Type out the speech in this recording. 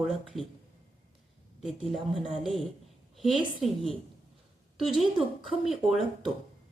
ओळखली. ते तिला म्हणाले, हे स्त्रिये, तुझे दुःख मी ओळखतो.